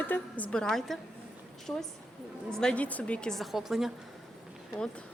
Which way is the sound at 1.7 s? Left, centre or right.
Left.